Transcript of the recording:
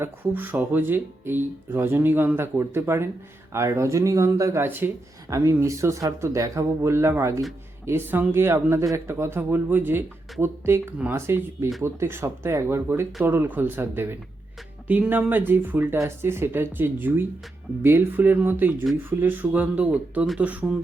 খুব সহজে এই রজনীগন্ধা করতে পারেন। আর রজনীগন্ধা গাছে আমি মিশ্র সার তো দেখাবো বললাম আগেই। এর সঙ্গে আপনাদের একটা কথা বলবো যে প্রত্যেক মাসে, প্রত্যেক সপ্তাহে একবার করে তরল খোল সার দেবেন। 3 নম্বর যেই ফুলটা আসছে সেটা হচ্ছে জুঁই। বেল ফুলের মতোই জুঁই ফুলের সুগন্ধ অত্যন্ত সুন্দর।